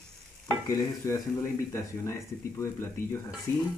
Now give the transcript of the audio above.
¿Por qué les estoy haciendo la invitación a este tipo de platillos así?